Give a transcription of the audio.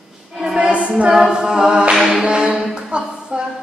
Fest noch einen Koffer.